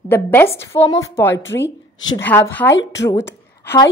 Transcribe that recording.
The best form of poetry should have high truth, high